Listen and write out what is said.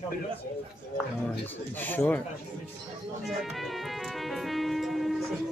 Oh, he's short.